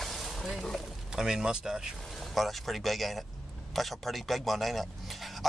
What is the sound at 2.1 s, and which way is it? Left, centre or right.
A man's voice, centre.